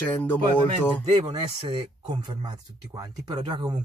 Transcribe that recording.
Poi molto. Ovviamente devono essere confermati tutti quanti, però già comunque.